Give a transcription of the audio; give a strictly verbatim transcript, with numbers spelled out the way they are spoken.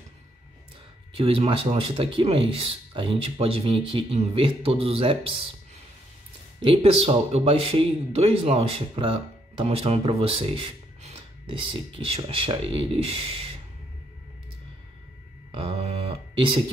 Que o Smart Launcher tá aqui, mas a gente pode vir aqui em ver todos os apps. E aí, pessoal, eu baixei dois launchers para tá mostrando para vocês. Desse aqui, deixa eu achar eles. Uh, esse aqui.